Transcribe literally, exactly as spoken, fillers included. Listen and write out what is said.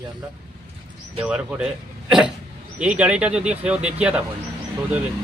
আমরা দেওয়ার পরে এই গাড়িটা যদি কেউ দেখিয়া থাকেন সৌদবে।